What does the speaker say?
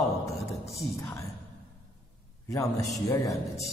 德的祭坛，让那血染的。